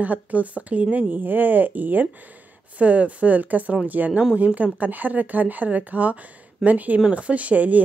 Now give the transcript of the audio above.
تلصق لينا نهائيا في الكاسرون ديالنا. مهم كنبقى نحركها نحركها، ما نغفلش عليها.